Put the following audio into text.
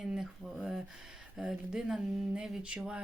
Людина не відчуває.